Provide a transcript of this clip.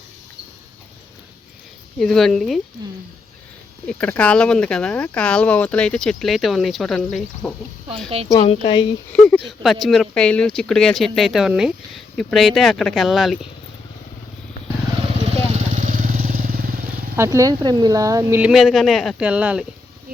ఇదిగోండి, ఇక్కడ కాలువ ఉంది కదా, కాలువ అవతల అయితే చెట్లు అయితే ఉన్నాయి చూడండి. వంకాయ, పచ్చిమిరపకాయలు, చిక్కుడుకాయల చెట్లు అయితే ఉన్నాయి. ఇప్పుడైతే అక్కడికి వెళ్ళాలి. అట్లేదు ప్రమీల, మిల్లు మీదగానే అటు వెళ్ళాలి.